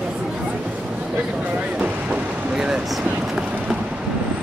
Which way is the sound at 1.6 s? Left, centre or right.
Centre.